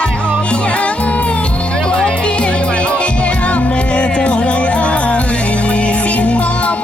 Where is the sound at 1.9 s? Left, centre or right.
Left.